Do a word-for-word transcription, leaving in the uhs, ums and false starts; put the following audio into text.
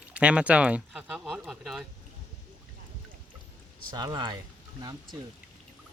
แม่มาจอย ข้าวเท้าอ่อนอ่อนไปหน่อย สาหร่ายน้ำจืด